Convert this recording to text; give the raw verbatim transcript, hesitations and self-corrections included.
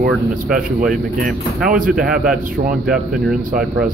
Gordon, especially late in the game. How is it to have that strong depth in your inside presence?